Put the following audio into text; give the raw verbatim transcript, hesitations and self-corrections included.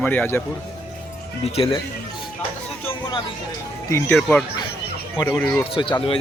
মেমারি আজাপুর বিকেলে তিনটের পর মোটামুটি রোড শো চালু হয়ে।